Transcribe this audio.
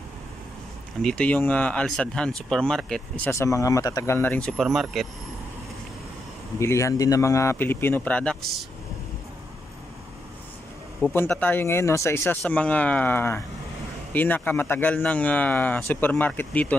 Andito yung Al Sadhan Supermarket, isa sa mga matatagal na ring supermarket. Bilihan din ng mga Filipino products. Pupunta tayo ngayon, no, sa isa sa mga pinakamatagal ng supermarket dito.